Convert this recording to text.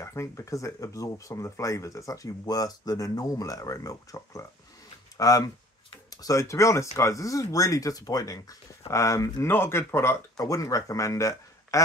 I think because it absorbs some of the flavours, it's actually worse than a normal Aero milk chocolate. So to be honest, guys, this is really disappointing. Not a good product. I wouldn't recommend it.